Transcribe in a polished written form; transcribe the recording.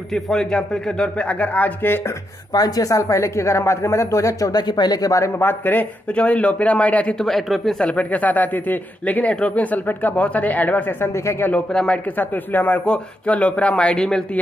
थी। For example के तौर पे अगर आज के 5-6 साल पहले की अगर हम बात करें, मतलब 2014 की पहले के बारे में बात करें, तो जो हमारी लोपेरामाइड आती थी तो वो एट्रोपिन सल्फेट के साथ आती थी। लेकिन एट्रोपिन सल्फेट का बहुत सारे एडवर्स एक्शन देखा गया लोपेरामाइड के साथ, तो इसलिए हमारे को केवल लोपेरामाइड ही मिलती है।